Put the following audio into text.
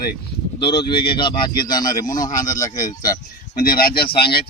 आहे. दररोज वेगवेगळा भाग घेत जाणार आहे, म्हणून हा अंदाज लक्षात घ्यायचा. म्हणजे राज्यात सांगायचं.